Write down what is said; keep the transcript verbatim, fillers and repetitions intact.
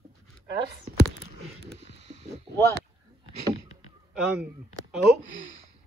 S? What? Um, O?